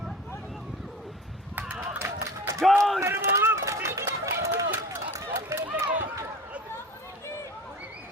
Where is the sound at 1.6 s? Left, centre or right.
Right.